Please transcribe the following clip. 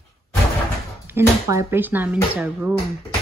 Yan ang fireplace namin sa room.